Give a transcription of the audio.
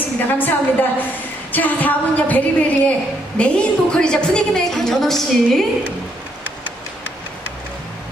감사합니다. 자, 다음은요, 베리베리의 메인 보컬이자 분위기 메이커 연호 씨.